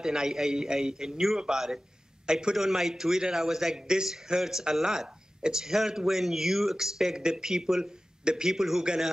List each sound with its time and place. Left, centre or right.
0.0 s a man's voice: centre